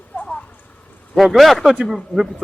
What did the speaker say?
Gogle? A kto ci wypucował?